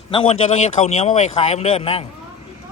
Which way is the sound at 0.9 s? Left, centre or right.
Centre.